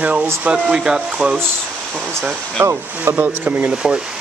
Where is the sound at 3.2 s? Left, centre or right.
Right.